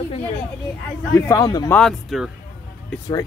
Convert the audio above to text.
We found the monster. It's right.